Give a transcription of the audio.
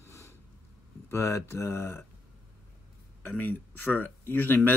But, I mean, for usually